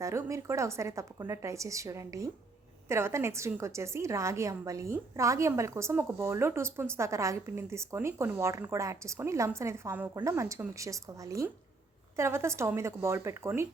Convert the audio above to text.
మీరు కూడా ఒకసారి తప్పకుండా ట్రై చేసి చూడండి. తర్వాత నెక్స్ట్ డ్రింక్ వచ్చేసి రాగి అంబలి. రాగి అంబలి కోసం ఒక బౌల్లో 2 స్పూన్స్ దాకా రాగి పిండిని తీసుకొని కొన్ని వాటర్ని కూడా యాడ్ చేసుకొని లమ్స్ అనేది ఫామ్ అవ్వకుండా మంచిగా మిక్స్ చేసుకోవాలి. తర్వాత స్టవ్ మీద ఒక బౌల్ పెట్టుకొని